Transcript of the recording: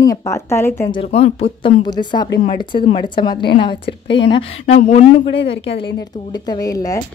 நீங்கள் பார்த்தாலே தெரிஞ்சிருக்கும், புத்தம் புதுசாக அப்படியே மடித்தது மடித்த மாதிரியே நான் வச்சுருப்பேன். ஏன்னா நான் ஒன்று கூட இது வரைக்கும் அதுலேருந்து எடுத்து உடுத்தவே இல்லை.